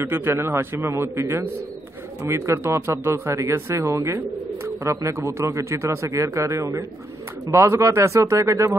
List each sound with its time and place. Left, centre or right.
0.0 s a man's voice: right